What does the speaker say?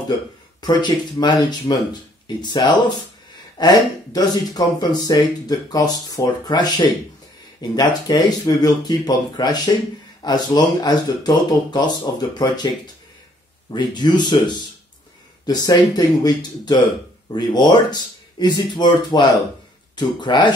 The project management itself, and does it compensate the cost for crashing? In that case, we will keep on crashing as long as the total cost of the project reduces. The same thing with the rewards. Is it worthwhile to crash?